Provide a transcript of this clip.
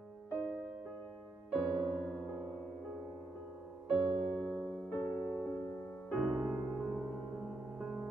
(no speech)